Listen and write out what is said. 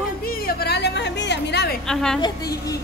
Envidia, para darle más envidia, mira, ve. Ajá. Y